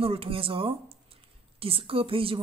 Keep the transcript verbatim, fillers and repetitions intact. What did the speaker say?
를 통해서 디스크 페이지.